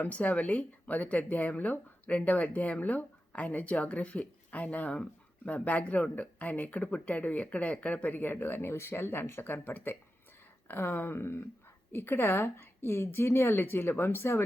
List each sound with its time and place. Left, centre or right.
0.0 s speech: left